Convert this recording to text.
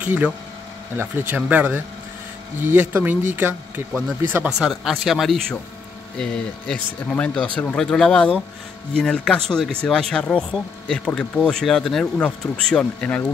Kilo, en la flecha en verde, y esto me indica que cuando empieza a pasar hacia amarillo es momento de hacer un retrolavado, y en el caso de que se vaya rojo es porque puedo llegar a tener una obstrucción en algún